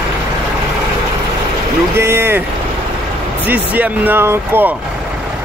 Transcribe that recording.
Nou genyen dizyèm nan ankò.